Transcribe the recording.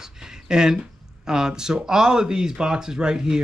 And so all of these boxes right here.